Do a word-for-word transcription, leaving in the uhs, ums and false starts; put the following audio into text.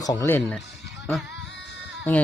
ของเล่นนะอ่ะ ยังไง